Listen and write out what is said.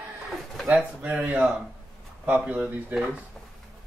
That's very popular these days.